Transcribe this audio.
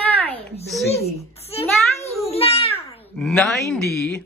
9. 90. 90?